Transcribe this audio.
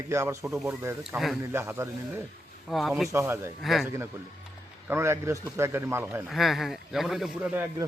কি আবার ছোট বড় দেয়, কামড়ে নিলে হাজারে নিলে ও, সমস্যা হয়ে যায় বেচা কিনা করলে, কারণ এক গৃহস্থ তো এক গাড়ি মাল হয় না। হ্যাঁ হ্যাঁ যেমন এটা পুরাটা এক।